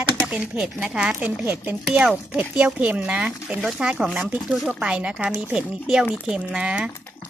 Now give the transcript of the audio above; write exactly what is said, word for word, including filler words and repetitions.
ก็จะเป็นเผ็ดนะคะ เป็นเผ็ดเป็นเปรี้ยว เผ็ดเปรี้ยวเค็มนะ เป็นรสชาติของน้ำพริกทั่วๆไปนะคะ มีเผ็ดมีเปรี้ยวมีเค็มนะ